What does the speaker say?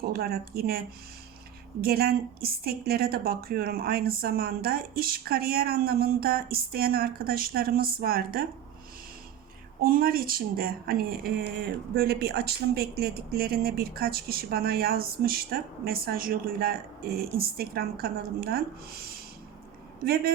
Olarak yine gelen isteklere de bakıyorum aynı zamanda. İş kariyer anlamında isteyen arkadaşlarımız vardı. Onlar için de hani böyle bir açılım beklediklerini birkaç kişi bana yazmıştı mesaj yoluyla Instagram kanalımdan. Ve